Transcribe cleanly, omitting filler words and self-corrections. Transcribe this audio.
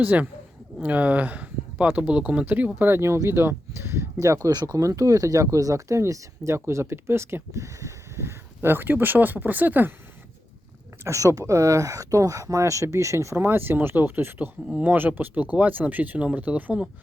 Друзі, багато було коментарів у попередньому відео. Дякую, що коментуєте, дякую за активність, дякую за підписки. Хотів би ще вас попросити, щоб хто має ще більше інформації, можливо, хтось, хто може поспілкуватися, напишіть свій номер телефону.